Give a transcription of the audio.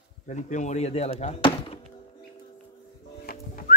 Já limpei uma orelha dela já.